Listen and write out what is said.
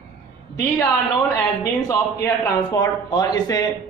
These are known as means of air transport, और इसे